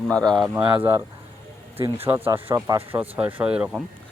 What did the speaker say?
আপনার 9300, 400, 500, 600 এরকম।